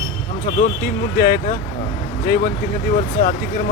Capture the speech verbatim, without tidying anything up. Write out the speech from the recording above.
आमच्या दोन तीन मुद्दे आहेत. जयवंती नदीवरचं अतिक्रमण.